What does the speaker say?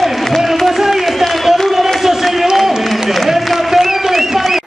Bueno, pues ahí está, con uno de esos se llevó el campeonato de España.